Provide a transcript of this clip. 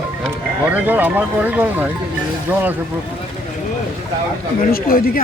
ঘরে জল, আমার ঘরে জল নাই, জল আছে প্রচুর। মানুষ কি ওইদিকে?